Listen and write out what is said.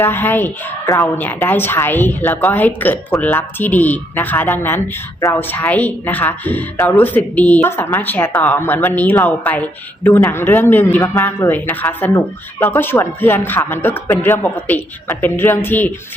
อให้เราเนี่ยได้ใช้แล้วก็ให้เกิดผลลัพธ์ที่ดีนะคะ ดังนั้นเราใช้นะคะ เรารู้สึกดีก็สามารถแชร์ต่อเหมือนวันนี้เราไปดูหนังเรื่องหนึ่งดีมากๆเลยนะคะ สนุกเราก็ชวนเพื่อนค่ะ มันก็เป็นเรื่องปกติ มันเป็นเรื่องที่